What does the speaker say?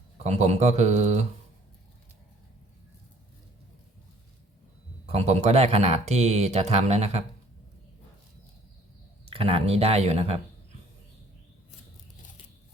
ของผมก็ได้ขนาดที่จะทำแล้วนะครับ ขนาดนี้ได้อยู่นะครับ